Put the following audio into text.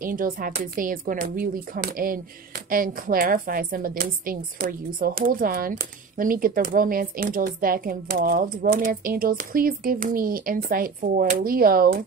Angels have to say is going to really come in and clarify some of these things for you. So hold on. Let me get the Romance Angels deck involved. Romance Angels, please give me insight for Leo.